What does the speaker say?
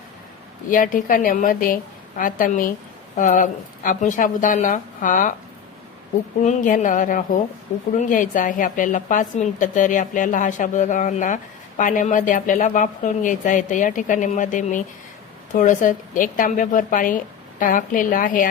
या ठिकाणामध्ये आता मी आपण साबुदाणा हा उकळून घेणार आहोत. उकळून घ्यायचा आहे आपल्याला. 5 मिनिटं तरी आपल्याला हा साबुदाणा पाण्यामध्ये आपल्याला वाफलून घ्यायचा आहे. तर या ठिकाणी मध्ये मी थोडंसं एक तांब्याभर पाणी टाकलेलं आहे.